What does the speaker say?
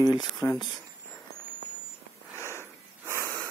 Wheels friends.